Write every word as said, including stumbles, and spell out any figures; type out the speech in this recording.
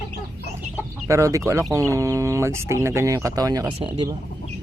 Pero di ko alam kung magstay na ganyan yung katawan niya kasi, di ba?